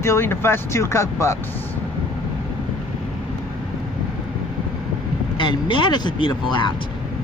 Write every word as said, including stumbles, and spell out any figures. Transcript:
Doing the first two cookbooks. And man, is it beautiful out.